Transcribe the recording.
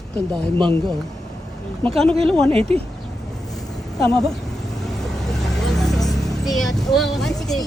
Ito ang dahil mangga oh. Magkano kilo? 180? Tama ba? 160 at 160.